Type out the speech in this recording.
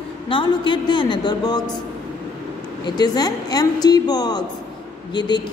Now look at the another box. It is an empty box. ये देखिए।